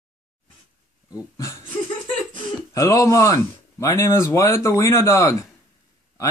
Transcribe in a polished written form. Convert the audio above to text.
Oh. Hello, man. My name is Wyatt the Wiener Dog.